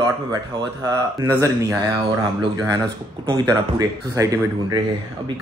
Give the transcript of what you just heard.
Lot में बैठा हुआ था, नजर नहीं आया और हम लोग जो है ना उसको कुत्तों की तरह पूरे सोसाइटी में ढूंढ रहे हैं। अभी।